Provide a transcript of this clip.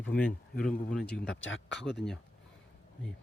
보면 이런 부분은 지금 납작하거든요.